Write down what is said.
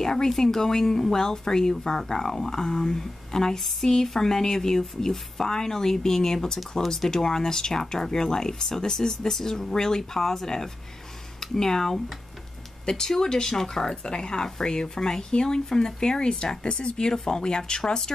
Everything going well for you, Virgo. And I see for many of you, you finally being able to close the door on this chapter of your life. So this is really positive. Now, the two additional cards that I have for you for my Healing from the Fairies deck, this is beautiful. We have Trust